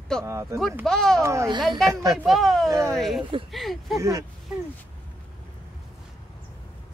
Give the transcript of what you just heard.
Good boy, well done my boy.